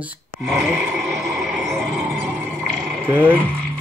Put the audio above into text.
Money. Good.